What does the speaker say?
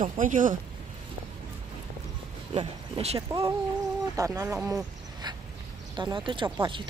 Có dư nè, nó sẽ bó tao nó lòng mu tao nó tới chọc bỏ chỉ.